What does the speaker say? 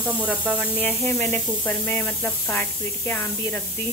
का मुरब्बा बनने है, मैंने कुकर में मतलब काट पीट के आम भी रख दी।